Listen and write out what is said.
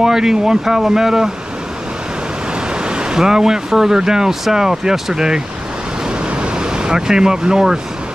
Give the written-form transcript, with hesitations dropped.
Whiting, one Palometa. But I went further down south yesterday. I came up north.